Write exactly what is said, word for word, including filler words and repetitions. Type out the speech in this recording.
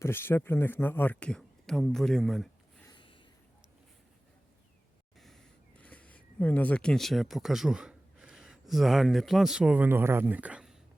Прищеплених на арки там в дворі в мене. Ну і на закінчення покажу загальний план свого виноградника.